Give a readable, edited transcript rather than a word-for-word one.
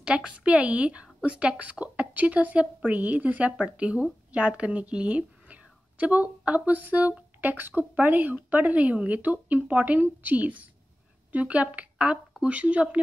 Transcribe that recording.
Text पे आइए, उस टेक्स्ट को अच्छी तरह से आप पढ़िए जैसे आप पढ़ते हो याद करने के लिए। जब आप उस टेक्स्ट को पढ़ रहे होंगे तो इम्पॉर्टेंट चीज़ जो कि आप क्वेश्चन जो आपने।